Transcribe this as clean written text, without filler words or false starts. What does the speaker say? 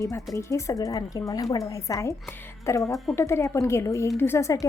भाकरी हे सगळं आणखीन मला बनवायचं आहे. तर बघा, कुठंतरी आपण गेलो एक दिवसासाठी.